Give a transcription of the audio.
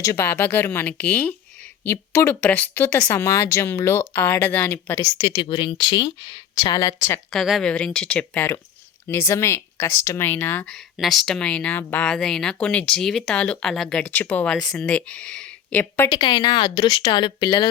రోజు బాబాగారు మనకి ఇప్పుడు ప్రస్తుత సమాజంలో ఆడదాని పరిస్థితి గురించి చాలా చక్కగా వివరించి చెప్పారు. నిజమే, కష్టమైన, నష్టమైన, బాధైనా కొన్ని జీవితాలు అలా గడిచిపోవాల్సిందే. ఎప్పటికైనా అదృష్టాలు పిల్లల.